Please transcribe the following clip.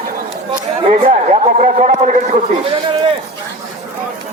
Major या कोपऱ्यात सोडा पलीकडची कुस्ती.